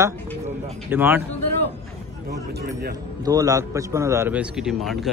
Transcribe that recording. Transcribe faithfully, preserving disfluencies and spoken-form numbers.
Demand दो लाख पचपन हज़ार रुपये इसकी डिमांड कर।